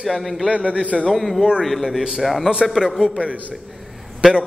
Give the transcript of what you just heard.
En inglés le dice, don't worry, le dice, no se preocupe, dice. Pero